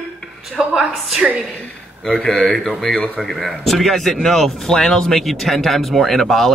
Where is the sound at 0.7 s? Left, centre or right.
Centre.